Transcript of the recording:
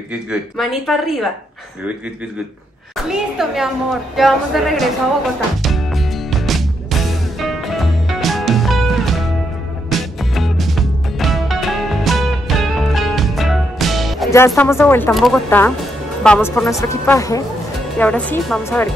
Good, good. Manito arriba. Good, good, good, good. Listo, mi amor. Ya vamos de regreso a Bogotá. Ya estamos de vuelta en Bogotá. Vamos por nuestro equipaje. Y ahora sí, vamos a ver.